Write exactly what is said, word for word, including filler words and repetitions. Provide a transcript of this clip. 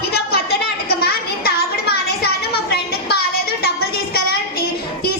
ఇదో కొత్త నాటకమా? నేను తాగుడు మానేశాను, మా ఫ్రెండ్కి బాగాలేదు, డబ్బులు తీసుకెళ్ళాలని.